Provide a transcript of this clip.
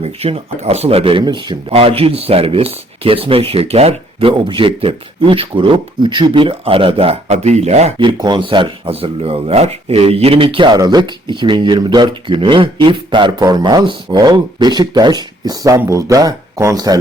İçin asıl haberimiz şimdi. Acil Servis, Kesme Şeker ve Objektif. Üç grup, üçü bir arada adıyla bir konser hazırlıyorlar. 22 Aralık 2024 günü If Performance Hall Beşiktaş İstanbul'da konser.